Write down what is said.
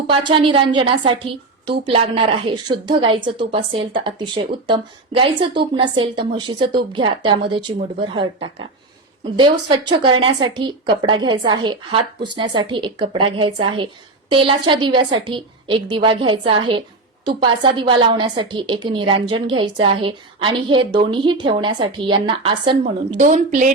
तुपाच्या निरांजनासाठी तूप लागणार आहे. शुद्ध गाईचं तूप असेल तर अतिशय उत्तम. गाईचं तूप नसेल तर म्हशीचं तूप घ्या, त्यामध्ये चिमूटभर हळद टाका. देव स्वच्छ करण्यासाठी कपडा घ्यायचा आहे. हात पुसण्यासाठी एक कपडा घ्यायचा आहे. तेलाच्या दिव्यासाठी एक दिवा घ्यायचा आहे. तुपाचा दिवा लावण्यासाठी एक निरांजन घ्यायचं आहे आणि हे दोन्हीही ठेवण्यासाठी यांना आसन म्हणून दोन प्लेट.